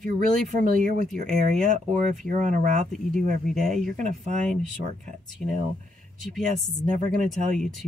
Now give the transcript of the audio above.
If you're really familiar with your area, or if you're on a route that you do every day, you're going to find shortcuts. You know, GPS is never going to tell you to.